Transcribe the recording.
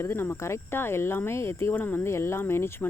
நம்ம கரெக்டாக எல்லாமே தீவனம் வந்து எல்லாம் மேனேஜ்மெண்ட்.